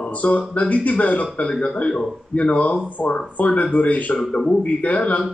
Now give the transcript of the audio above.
So, nadidevelop talaga kayo, for the duration of the movie. Kaya lang,